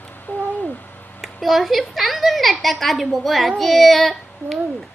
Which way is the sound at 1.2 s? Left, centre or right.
Centre.